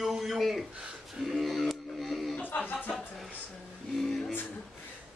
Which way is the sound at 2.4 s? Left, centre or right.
Left.